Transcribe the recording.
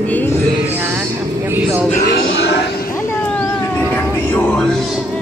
Ayan, ang showing. Hello! It can be yours.